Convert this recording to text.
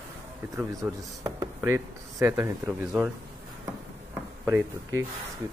Retrovisores preto, seta retrovisor preto aqui, escrito.